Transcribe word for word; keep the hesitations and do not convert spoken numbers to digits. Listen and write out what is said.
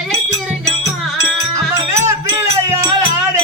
தீருங்கம்மா. அம்மா வேப்பிலையால்.